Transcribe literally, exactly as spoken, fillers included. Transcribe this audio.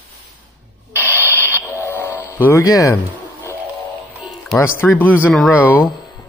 Blue again. Well, that's three blues in a row.